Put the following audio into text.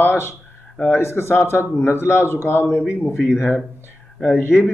इसके साथ साथ नज़ला ज़ुकाम में भी मुफीद है। ये भी।